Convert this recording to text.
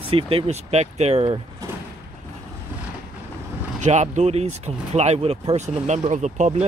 See if they respect their job duties, comply with a person, a member of the public.